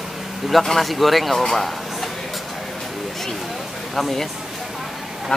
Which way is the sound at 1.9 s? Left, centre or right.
Centre.